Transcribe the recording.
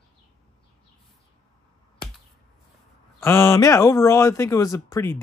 Yeah, overall, I think it was a pretty